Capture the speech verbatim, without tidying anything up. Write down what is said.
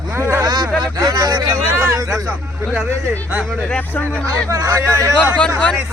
Rap song. কোন কোন কোন?